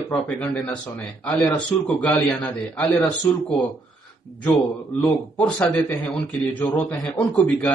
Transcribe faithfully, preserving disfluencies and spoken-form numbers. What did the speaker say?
प्रोपेगेंडे न सुने, आले रसूल को गालियां न दे, आले रसूल को जो लोग पुरसा देते हैं उनके लिए जो रोते हैं उनको भी।